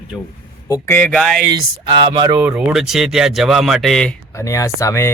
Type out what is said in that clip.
જો, okay guys, આ અમારો રોડ છે ત્યાં જવા માટે અને આ સામે.